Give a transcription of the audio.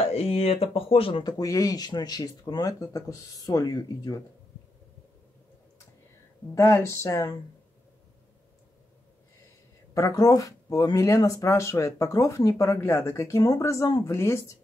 И это похоже на такую яичную чистку, но это такой с солью идет. Дальше. Покров, Милена спрашивает, покров непрогляда. Каким образом влезть